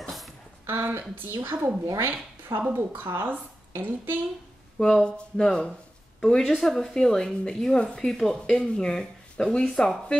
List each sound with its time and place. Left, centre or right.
0.8 s a woman's voice: right
4.7 s speech: centre